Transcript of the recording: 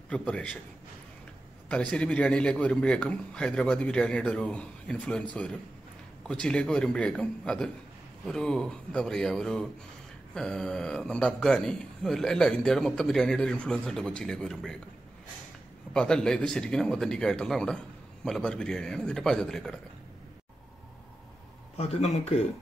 Preparation. Thalassery ബിരിയാണിയിലേക്ക് വരുമ്പോഴേക്കും ഹൈദരാബാദ് ബിരിയാണിയുടെ ഒരു ഇൻഫ്ലുവൻസ് വരും. കൊച്ചിയിലേക്ക് വരുമ്പോഴേക്കും അത് ഒരു എന്താ പറയുക, ഒരു നമ്മുടെ അഫ്ഗാനി അല്ല, ഇന്ത്യയുടെ മൊത്തം ബിരിയാണിയുടെ ഒരു ഇൻഫ്ലുവൻസ് ഉണ്ട് കൊച്ചിയിലേക്ക് വരുമ്പോഴേക്കും. അപ്പോൾ അതല്ല, ഇത് ശരിക്കും ഒതൻറ്റിക് ആയിട്ടുള്ള നമ്മുടെ മലബാർ ബിരിയാണിയാണ്. ഇതിന്റെ പാചകത്തിലേക്ക് കിടക്കാം. അപ്പോൾ അത് നമുക്ക്